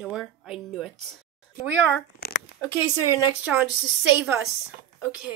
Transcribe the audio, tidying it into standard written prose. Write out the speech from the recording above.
Nowhere? I knew it. Here we are. Okay, so your next challenge is to save us. Okay.